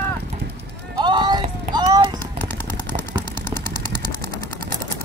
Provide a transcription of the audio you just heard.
Eyes, eyes.